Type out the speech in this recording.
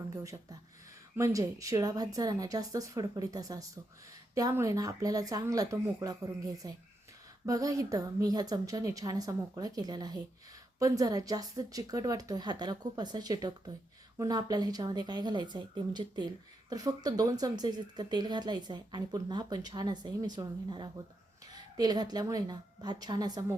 घेऊ शकता. म्हणजे शिळा भात जरा ना जास्तच फडफडीत असा असतो, त्यामुळे ना आपल्याला चांगला तो मोकळा करून घ्यायचा आहे. बघा इथं मी ह्या चमच्याने छान असा मोकळा केलेला आहे, पण जरा जास्त चिकट वाटतोय, हाताला खूप असा चिटकतोय, म्हणून आपल्याला ह्याच्यामध्ये काय घालायचं आहे ते म्हणजे तेल. तर फक्त 2 चमचे जितकं तेल घालायचं आहे आणि पुन्हा आपण छान असं हे मिसळून घेणार आहोत. तेल घातल्यामुळे ना भात छान असा.